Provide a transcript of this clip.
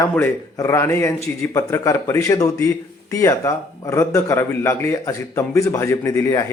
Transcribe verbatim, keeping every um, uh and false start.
त्यामुळे राणे यांची जी पत्रकार परिषद होती ती आता रद्द करावी लागली, अशी तंबीच भाजपने दिली आहे.